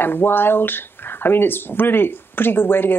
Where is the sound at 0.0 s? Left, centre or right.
Left.